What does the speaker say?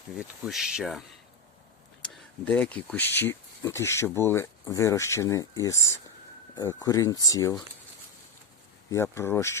Від куща. Деякі кущі, ті, що були вирощені із корінців, я пророщував.